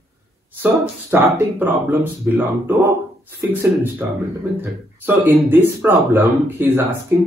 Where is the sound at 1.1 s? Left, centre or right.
Centre.